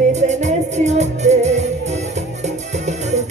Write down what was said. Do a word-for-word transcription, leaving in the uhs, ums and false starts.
En este hotel.